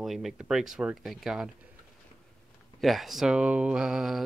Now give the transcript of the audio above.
Make the brakes work, thank God. Yeah, so.